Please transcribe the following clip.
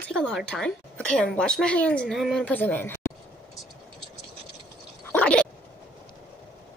Take a lot of time. Okay, I'm washing my hands and now I'm gonna put them in. Oh, I did it!